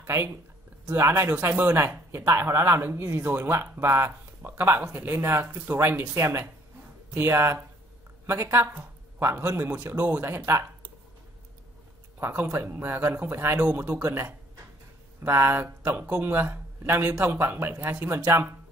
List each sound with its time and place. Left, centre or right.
0.0 s speech: right
12.2 s speech: right
15.2 s speech: right